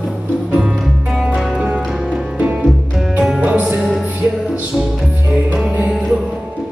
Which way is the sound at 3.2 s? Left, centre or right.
Centre.